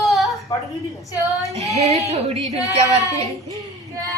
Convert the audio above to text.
थोडी डुलक्या मारते.